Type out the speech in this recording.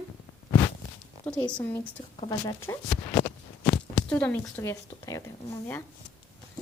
Tutaj są miksturkowe rzeczy. Tu do mikstur jest tutaj, od razu mówię.